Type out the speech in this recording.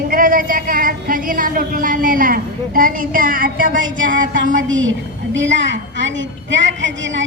इंग्रजाच्या काळात खजिना लुटून आणलेला त्यांनी त्या आत्याबाईच्या हातामध्ये दिला आणि त्या खजिना.